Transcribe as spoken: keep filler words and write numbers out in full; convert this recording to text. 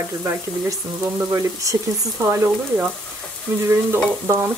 Belki bilirsiniz. Onun da böyle bir şekilsiz hali olur ya. Mücverin de o dağınık.